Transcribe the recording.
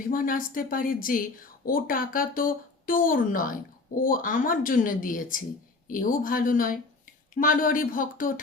অভিমান আসতে পারে যে ও টাকা তো তোর নয়, ও আমার জন্য দিয়েছি, এও ভালো নয়। মারোয়ারি ভক্ত।